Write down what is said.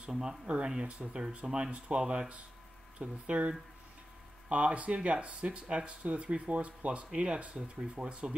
Or any x to the third, so minus 12x to the third. I see I've got 6x to the 3/4 plus 8x to the 3/4, so